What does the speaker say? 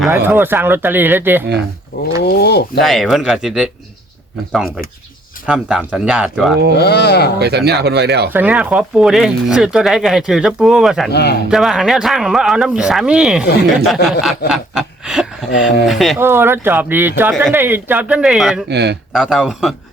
หลายโทรสั่งลอตเตอรี่เลยติ เออ โอ้ ได้เพิ่นก็สิได้มันต้องไปทำตามสัญญาตัว โอ้ไปสัญญาเพิ่นไว้แล้ว สัญญาขอปูดิซื้อตัวใดก็ให้ถือเจ้าปูว่าสั่นแต่ว่าหางแนวทางมาเอาน้ำสามี โอ้แล้วจอบดี จอบจังได้จอบจังได้ เออ เท่า